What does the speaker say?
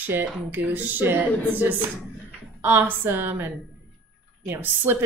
Shit and goose shit. It's just awesome. And, you know, slip.